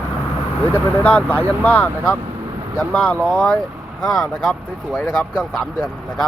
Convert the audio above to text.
หรือจะเป็นในด้านสายยันมานะครับ ยันมา105นะครับสวยๆนะครับ เครื่อง 3 เดือนนะครับ